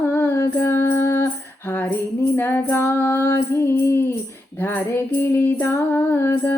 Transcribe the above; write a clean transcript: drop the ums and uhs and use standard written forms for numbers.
ಹರಿ ನಿನಗಾಗಿ ಧರೆಗಿಳಿದಾಗ.